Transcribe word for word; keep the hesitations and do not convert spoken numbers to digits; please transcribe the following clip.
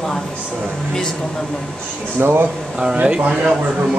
Musical number. Noah? All right. Find out where her